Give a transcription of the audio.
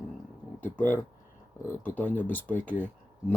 Тепер питання безпеки.